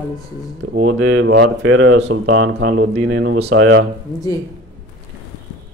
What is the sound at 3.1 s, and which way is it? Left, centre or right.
Speech, right.